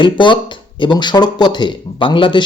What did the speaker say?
রেলপথ এবং সড়কপথে বাংলাদেশ।